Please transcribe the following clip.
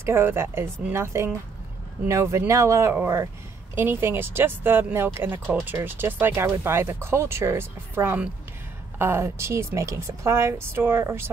That is nothing, no vanilla or anything. It's just the milk and the cultures, just like I would buy the cultures from a cheese making supply store or something.